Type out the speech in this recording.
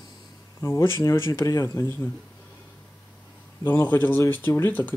Очень и очень приятно, не знаю. Давно хотел завести улиток.